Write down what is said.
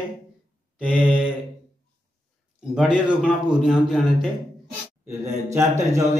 ते बड़ियां सुक्खनां पूरियां होंदियां न इत्थै। ते चैत्र 14।